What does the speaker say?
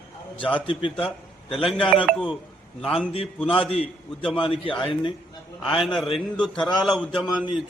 జాతిపిత, తెలంగాణకు నాంది పునాది ఉద్యమానికి ఆయన్నే. ఆయన రెండు తరాల ఉద్యమాన్ని.